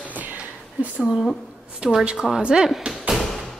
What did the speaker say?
Just a little storage closet.